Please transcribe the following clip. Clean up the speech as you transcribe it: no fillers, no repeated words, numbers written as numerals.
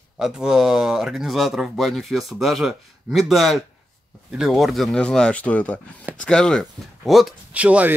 От организаторов Банифеста даже медаль или орден, не знаю, что это. Скажи, вот человек.